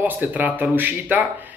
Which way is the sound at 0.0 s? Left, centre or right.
Right.